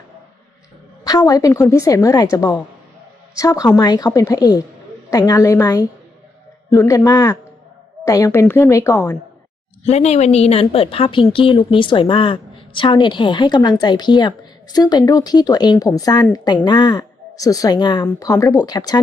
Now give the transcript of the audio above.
ถ้าไว้เป็นคนพิเศษเมื่อไหร่จะบอก ชอบเขาไหมเขาเป็นพระเอก แต่งงานเลยไหมลุ้นกันมาก แต่ยังเป็นเพื่อนไว้ก่อน และในวันนี้นั้นเปิดภาพพิงกี้ลุคนี้สวยมาก ชาวเน็ตแห่ให้กำลังใจเพียบ ซึ่งเป็นรูปที่ตัวเองผมสั้น แต่งหน้า สุดสวยงาม พร้อมระบุแคปชั่น